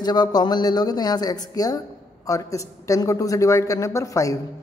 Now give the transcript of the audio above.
जब आप कॉमन ले लोगे तो यहाँ से x गया और इस 10 को 2 से डिवाइड करने पर 5।